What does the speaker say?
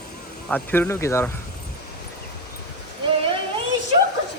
आज फिरून येऊ की जरा.